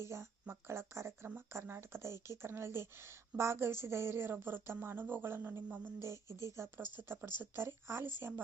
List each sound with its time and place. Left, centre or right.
0.0 s speech: right
6.0 s speech: right